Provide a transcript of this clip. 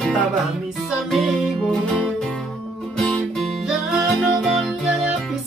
Estaba mis amigos. Ya no volveré a pisar.